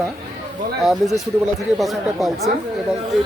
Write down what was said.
আর নিজে ছোটোবেলা থেকে বাছুরটা পালছেন এবং এই।